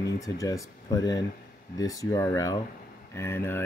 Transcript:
Need to just put in this URL, and